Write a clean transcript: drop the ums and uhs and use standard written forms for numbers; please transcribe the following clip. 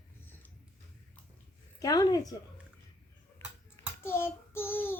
কেমন হয়েছে? টেস্টি।